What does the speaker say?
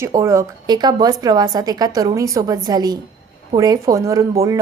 ओळख एका बस प्रवासात एका तरुणीसोबत झाली. पुढे फोनवरून बोलणं.